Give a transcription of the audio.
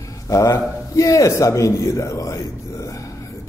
Yes, I mean, you know,